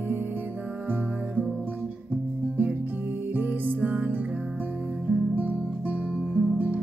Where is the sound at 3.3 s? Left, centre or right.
Right.